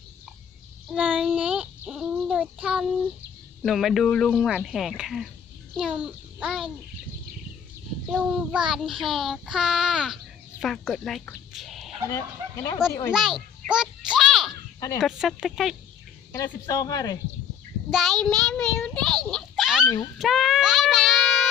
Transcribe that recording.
ตอนนี้หนูท หนูมาดูลุงหวานแหค่ะ ำหนูมาลุงหวานแหค่ะ ฝากกดไลค์กดแชร์ กดไลค์กดแชร์ กด subscribe แค่12ห้าเลย ได้แม่มิวด้วยนะ อ้ามิว จ้า บ๊ายบาย